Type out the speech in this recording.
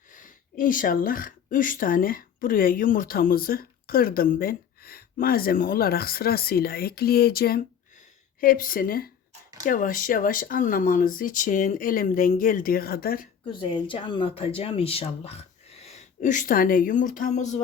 İnşallah 3 tane buraya yumurtamızı kırdım ben. Malzeme olarak sırasıyla ekleyeceğim. Hepsini yavaş yavaş anlamanız için elimden geldiği kadar güzelce anlatacağım inşallah. 3 tane yumurtamız var.